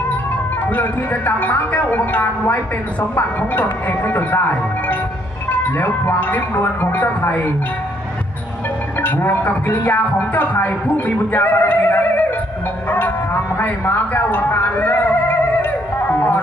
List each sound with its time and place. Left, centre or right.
0.7 s speech: left
9.0 s speech: left
12.9 s music: left